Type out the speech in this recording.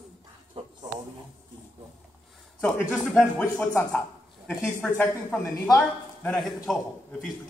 So it just depends which foot's on top. If he's protecting from the knee bar, then I hit the toe hold. If he's